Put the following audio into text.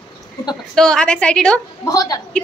तो आप एक्साइटेड हो? बहुत ज्यादा।